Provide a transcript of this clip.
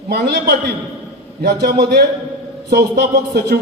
मांगले पाटील याच्यामध्ये संस्थापक सचिव.